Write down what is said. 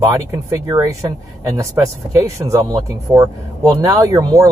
Body configuration and the specifications I'm looking for, well, now you're more